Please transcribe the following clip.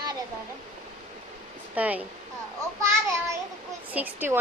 তাই? ও পারে, আমার কাছে কইছে। 61।